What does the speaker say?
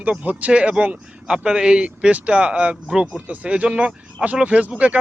হচ্ছে এবং আপনার এই পেজটা গ্রো করতেছে। এই জন্য আসলে ফেসবুকে।